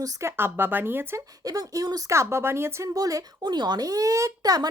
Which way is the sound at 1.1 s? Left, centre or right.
Right.